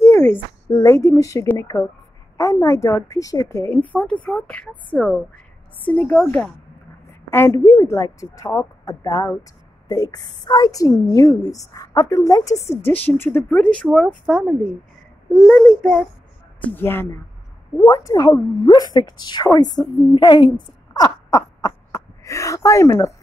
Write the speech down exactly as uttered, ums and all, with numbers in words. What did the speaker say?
Here is Lady Meshugenekopf and my dog Pisherke in front of her castle, Synagoga. And we would like to talk about the exciting news of the latest addition to the British royal family, Lilibet Diana. What a horrific choice of names! I am an